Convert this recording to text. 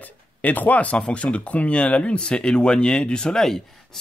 et 3, c'est en fonction de combien la lune s'est éloignée du soleil.